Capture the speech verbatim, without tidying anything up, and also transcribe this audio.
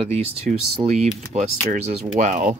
These two sleeved blisters as well.